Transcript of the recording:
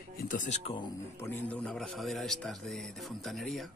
Entonces, poniendo una abrazadera estas de fontanería.